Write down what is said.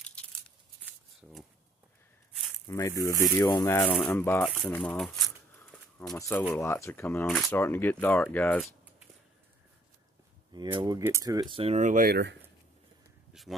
So I may do a video on that, on unboxing them all. All my solar lights are coming on. It's starting to get dark, guys. Yeah, we'll get to it sooner or later. Just one.